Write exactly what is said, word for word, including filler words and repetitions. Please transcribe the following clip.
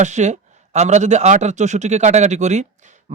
আসছে, আমরা যদি আট আর চৌষট্টিকে কাটাকাটি করি।